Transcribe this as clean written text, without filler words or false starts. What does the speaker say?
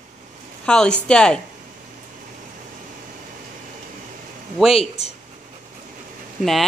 Holly, stay. Wait. Max.